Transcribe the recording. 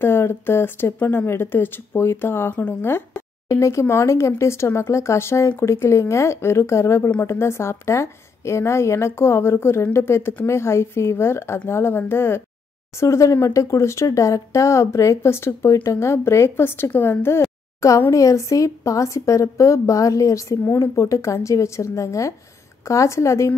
அடுத்த ஸ்டெப்பை நம்ம எடுத்து வச்சு போய் தான் ஆகணுங்க. இன்றைக்கி மார்னிங் எம்டி ஸ்டொமக்கில் கஷாயம் குடிக்கலைங்க, வெறும் கருவேப்பிலை மட்டும்தான் சாப்பிட்டேன். ஏன்னா எனக்கும் அவருக்கும் ரெண்டு பேர்த்துக்குமே ஹை ஃபீவர். அதனால் வந்து சுடுதண்ணி மட்டும் குடிச்சிட்டு டேரெக்டாக பிரேக்ஃபாஸ்ட்டுக்கு போயிட்டோங்க. பிரேக்ஃபாஸ்ட்டுக்கு வந்து கவுனி அரிசி, பாசிப்பருப்பு, பார்லி அரிசி 3 போட்டு கஞ்சி வச்சுருந்தேங்க. காய்ச்சல் அதிகமாக.